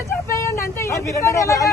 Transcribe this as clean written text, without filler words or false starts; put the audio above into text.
చెప్పేయండి అంతే. ఎందుకు?